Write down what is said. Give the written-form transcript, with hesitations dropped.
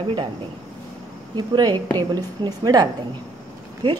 भी डाल देंगे। ये पूरा 1 टेबल स्पून इसमें डाल देंगे। फिर।